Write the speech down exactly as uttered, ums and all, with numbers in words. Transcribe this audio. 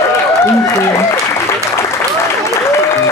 Thank you.